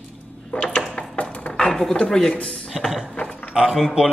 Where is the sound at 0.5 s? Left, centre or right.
Left.